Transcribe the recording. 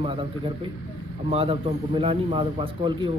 माधव के घर पे। अब माधव तो हमको मिला नहीं, माधव के पास कॉल की, वो।